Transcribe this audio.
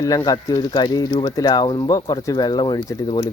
എല്ലാം കത്തി ഒരു കരി രൂപത്തിലാവുമ്പോൾ കുറച്ച് വെള്ളം ഒഴിച്ചിട്ട് ഇതുപോലെ.